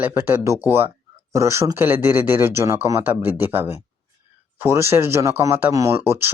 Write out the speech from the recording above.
পেটে 2 কোয়া রসুন খেলে ধীরে ধীরে যৌন ক্ষমতা বৃদ্ধি পাবে। পুরুষের যৌন ক্ষমতার মূল উৎস।